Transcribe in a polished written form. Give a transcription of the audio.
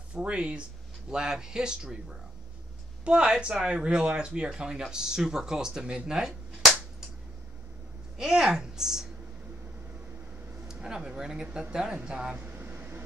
Freeze Lab History Room. But I realize we are coming up super close to midnight. And I don't think we're going to get that done in time.